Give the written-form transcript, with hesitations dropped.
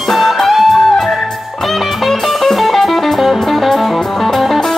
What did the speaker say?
(no speech)